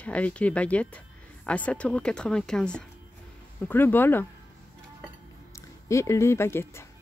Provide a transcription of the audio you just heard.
Avec les baguettes à 7,95 €. Donc le bol et les baguettes.